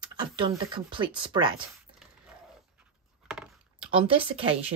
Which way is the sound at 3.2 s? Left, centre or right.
Centre.